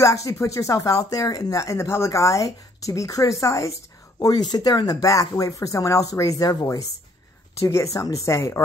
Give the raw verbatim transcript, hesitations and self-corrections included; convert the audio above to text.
You actually put yourself out there in the in the public eye to be criticized, or you sit there in the back and wait for someone else to raise their voice to get something to say, or